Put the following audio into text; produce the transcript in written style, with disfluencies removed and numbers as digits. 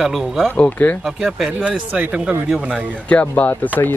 चालू होगा। ओके। अब क्या पहली बार इस आइटम का वीडियो बनाया गया। क्या बात है, सही।